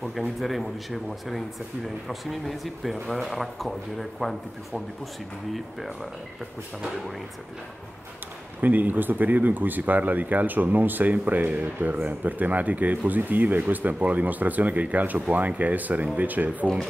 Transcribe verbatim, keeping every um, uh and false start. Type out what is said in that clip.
Organizzeremo, dicevo, una serie di iniziative nei prossimi mesi per raccogliere quanti più fondi possibili per, per questa notevole iniziativa. Quindi in questo periodo in cui si parla di calcio non sempre per, per tematiche positive, questa è un po' la dimostrazione che il calcio può anche essere invece fonte